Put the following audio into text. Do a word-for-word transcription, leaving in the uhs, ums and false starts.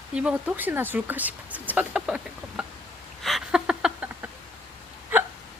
이모가 또 혹시나 줄까 싶어서 쳐다보는 거 봐.